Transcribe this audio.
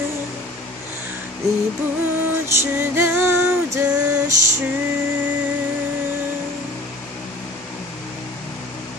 你不知道的事。